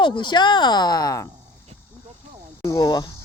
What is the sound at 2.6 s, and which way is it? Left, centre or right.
Speech, left.